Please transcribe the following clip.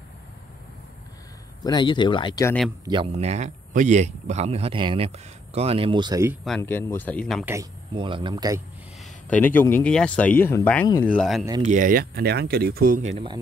Bữa nay giới thiệu lại cho anh em dòng ná mới về, bữa hổm thì hết hàng anh em. Có anh em mua sỉ, có anh kia anh mua sỉ 5 cây, mua lần 5 cây. Thì nói chung những cái giá sỉ mình bán là anh em về á, anh em bán cho địa phương thì anh.